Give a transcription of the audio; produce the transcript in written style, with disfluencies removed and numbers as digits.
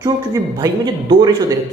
क्यों? क्योंकि भाई मुझे दो रेशो दे रखी।